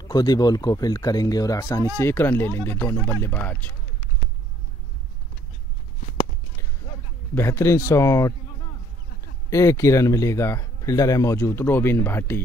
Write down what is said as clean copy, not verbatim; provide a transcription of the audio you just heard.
खुद ही बॉल को फील्ड करेंगे और आसानी से एक रन ले लेंगे दोनों बल्लेबाज। बेहतरीन शॉट, एक ही रन मिलेगा। फील्डर है मौजूद रोबिन भाटी।